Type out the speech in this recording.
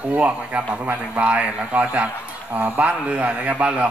พวกนะครับเหมาขึ้นมา1ใบแล้วก็จากบ้านเรือนะครับบ้านเรือ